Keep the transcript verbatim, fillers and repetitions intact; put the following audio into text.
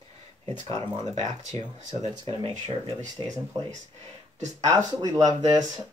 It's got them on the back too, so that's gonna make sure it really stays in place. Just absolutely love this.